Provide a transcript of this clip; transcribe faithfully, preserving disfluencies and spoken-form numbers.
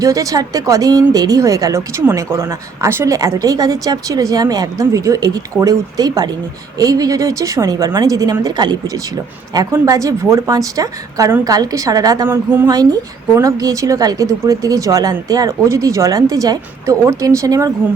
ভিডিওটা ছাড়তে কদিন দেরি হয়ে গেল, কিছু মনে করো না। আসলে এতটাই কাজের চাপ ছিল যে আমি একদম ভিডিও এডিট করে উঠতেই পারিনি। এই ভিডিওটা হচ্ছে শনিবার, মানে যেদিন আমাদের কালী পুজো ছিল। এখন বাজে ভোর পাঁচটা, কারণ কালকে সারা রাত আমার ঘুম হয়নি। প্রণব গিয়েছিল কালকে দুপুরের দিকে জল আনতে, আর ও যদি জল আনতে যায় তো ওর টেনশনে আমার ঘুম।